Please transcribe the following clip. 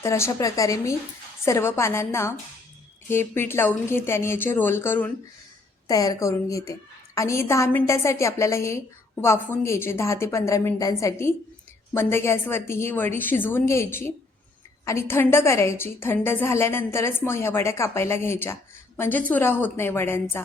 तर अशा प्रकारे मी सर्व पानांना हे पीठ लावून घेते आणि याचे रोल करून तयार करून घेते. आणि 10 मिनिटांसाठी आपल्याला हे वाफवून घ्यायचे. 10 ते 15 मिनिटांसाठी मंद गॅसवरती ही वडी शिजवून घ्यायची आणि थंड करायची. थंड झाल्यानंतरच मग ह्या वड्या कापायला घ्यायच्या, म्हणजे चुरा होत नाही वड्यांचा.